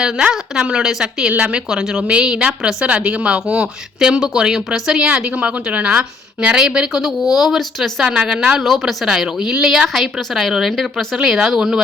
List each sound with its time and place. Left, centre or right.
0.0 s a woman's voice: centre
6.9 s a woman's voice: centre
8.6 s a woman's voice: centre